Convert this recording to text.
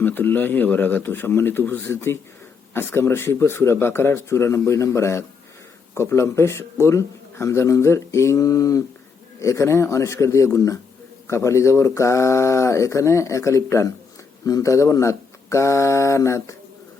রহমতুল্লাহি বারাকাতু। সম্মানিত উপস্থিতি, আজকে আমরা শিখব সূরা বাকারার 94 নম্বর আয়াত। কপলাম পেশ উল, হামজা নুনজের ইং, এখানে অনিষ্কার দিয়ে গুন্না, কাফালি জবর কা, এখানে একালিপ টান, নুনতা জবর নাত, কা নাত।